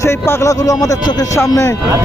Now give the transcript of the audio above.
সেই পাগলা গরু আমাদের চোখের সামনে।